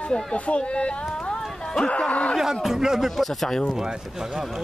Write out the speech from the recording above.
Au fond. Putain, William, tu me la mets pas. Ça fait rien. Ouais, c'est pas grave.